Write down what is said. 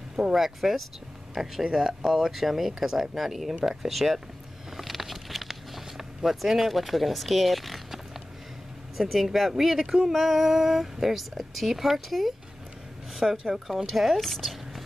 Breakfast. Actually, that all looks yummy because I've not eaten breakfast yet. What's in it, which we're going to skip. Something about Rilakkuma. There's a tea party. Photo contest.